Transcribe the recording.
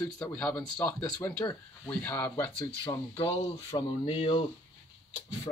Suits that we have in stock this winter, we have wetsuits from Gull, from O'Neill,